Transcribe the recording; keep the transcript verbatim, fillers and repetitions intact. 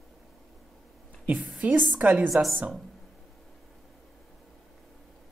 E fiscalização.